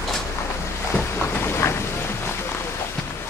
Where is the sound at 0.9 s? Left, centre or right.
Left.